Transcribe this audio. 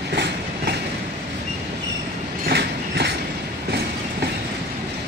(no speech)